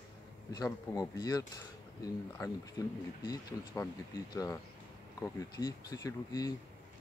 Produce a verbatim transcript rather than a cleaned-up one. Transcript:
Ich habe promoviert in einem bestimmten Gebiet, und zwar im Gebiet der Kognitivpsychologie.